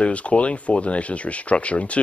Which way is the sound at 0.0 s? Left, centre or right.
Left.